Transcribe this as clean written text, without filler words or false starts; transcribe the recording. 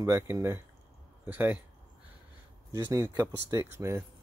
Back in there. Cause hey, you just need a couple sticks, man.